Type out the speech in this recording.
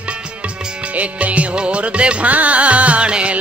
اے کہیں ہور دے بھانے۔